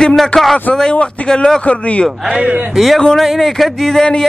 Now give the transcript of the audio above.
Kadibna ka codsaday in wakhtiga loo kordhiyo, iyaguna inay ka diideen iyo.